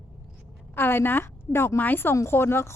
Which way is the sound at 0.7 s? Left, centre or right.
Left.